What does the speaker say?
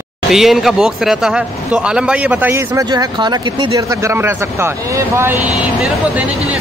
तो ये इनका बॉक्स रहता है। तो आलम भाई ये बताइए, इसमें जो है खाना कितनी देर तक गर्म रह सकता है? ए भाई मेरे को देने के लिए।